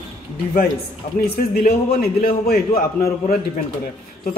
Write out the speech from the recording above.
Device. আপুনি space দিলেও হ'ব, নিদিলেও হ'ব, এইটো আপোনাৰ ওপৰত ডিপেণ্ড কৰে। তো।